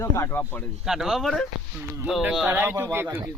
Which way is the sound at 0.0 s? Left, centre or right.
Left.